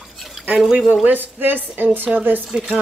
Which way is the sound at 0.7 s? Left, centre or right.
Right.